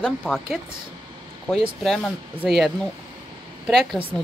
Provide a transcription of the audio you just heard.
Jedan paket koji je spreman za jednu prekrasnu.